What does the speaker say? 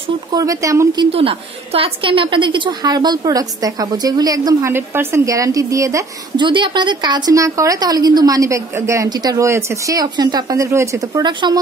Shoot করবে তেমন কিন্তু না। তো আজকে আমি আপনাদের কিছু হার্বাল প্রোডাক্টস দেখাবো যেগুলি একদম 100% গ্যারান্টি দিয়ে দেয়। যদি আপনাদের কাজ না করে তাহলে কিন্তু মানি ব্যাক গ্যারান্টিটা রয়েছে, সেই অপশনটা আপনাদের রয়েছে। তো প্রোডাক্ট সম্বন্ধে।